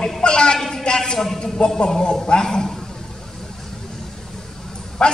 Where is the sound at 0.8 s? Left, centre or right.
Left.